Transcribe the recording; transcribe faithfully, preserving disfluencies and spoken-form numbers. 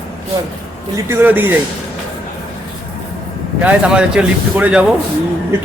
চল লিফটে করে ওদিকে যাই। গাইস, আমরা যাচ্ছি, লিফট করে যাবো। লিফট।